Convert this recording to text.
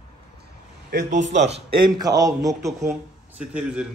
Evet dostlar, mkav.com site üzerinden.